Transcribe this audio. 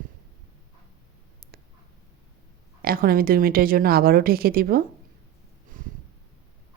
এখন আমি 2 মিনিটের জন্য আবারও ঢেকে দিব।